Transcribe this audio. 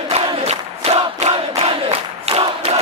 Madness! Stop climate madness! Stop.